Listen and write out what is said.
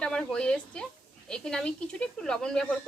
আমার হয়ে এসছে। এখানে আমি কিছুটা একটু লবণ ব্যবহার।